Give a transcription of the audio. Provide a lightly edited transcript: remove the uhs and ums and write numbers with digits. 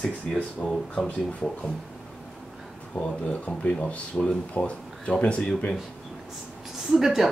6 years old, comes in for the complaint of swollen paws. 左边是右边？四个脚。